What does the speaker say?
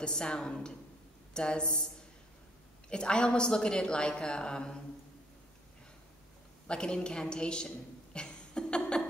The sound does, I almost look at it like an incantation.